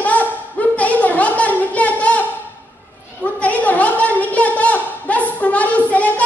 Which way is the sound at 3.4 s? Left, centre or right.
Centre.